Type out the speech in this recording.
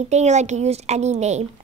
Anything, like use any name.